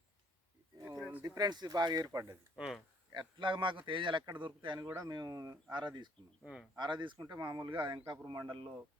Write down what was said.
Difference బాగా ఏర్పడ్డది. ఎట్లా మాకు తేజాలు ఎక్కడ దొరుకుతాయని కూడా మేము ఆరా తీసుకున్నాం. ఆరా తీసుకుంటే మామూలుగా వెంకటాపురం మండలంలో.